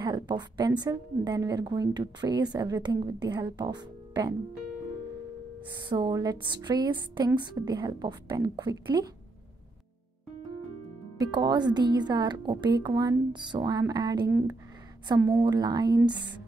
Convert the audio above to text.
Help of pencil, then we are going to trace everything with the help of pen. So let's trace things with the help of pen quickly. Because these are opaque ones, so I'm adding some more lines.